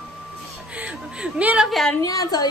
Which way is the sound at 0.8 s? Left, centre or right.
Centre.